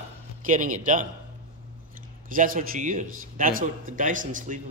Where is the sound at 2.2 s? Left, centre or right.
Right.